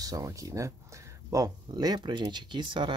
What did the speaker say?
Aqui, né? Bom, leia pra gente aqui, Sara,